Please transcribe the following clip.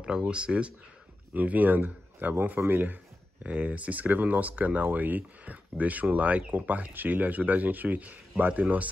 Para vocês enviando, tá bom, família? Se inscreva no nosso canal aí, deixa um like, compartilha, ajuda a gente a bater nossa.